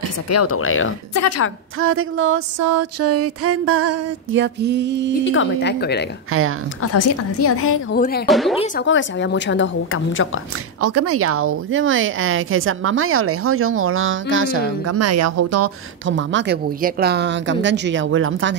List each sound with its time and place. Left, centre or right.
0.3 s a woman's voice: left
1.8 s a woman's voice: right
2.6 s a sound: right
5.1 s a woman's voice: left
6.3 s a woman's voice: right
6.8 s a woman's voice: left
7.9 s speech: left
8.3 s speech: centre
8.7 s a woman's voice: left
10.8 s a woman's voice: right
14.9 s a sound: right
16.1 s a woman's voice: right